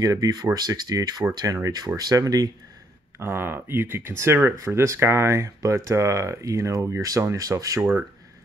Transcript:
Get a B460, H410, or H470. You could consider it for this guy, but you know, you're selling yourself short.